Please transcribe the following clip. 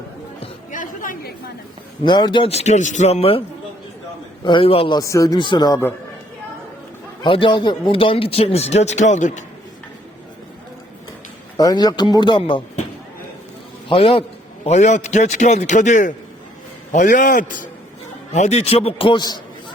Gel şuradan gidelim annem. Nereden çıkarız tramvayı? Eyvallah, sevdim seni abi. Hadi hadi, buradan gidecekmiş, geç kaldık. En yakın buradan mı? Hayat, Hayat, geç kaldık hadi. Hayat. Hadi çabuk koş.